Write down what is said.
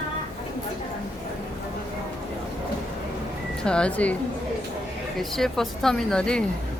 자, 아직 시외버스 터미널이.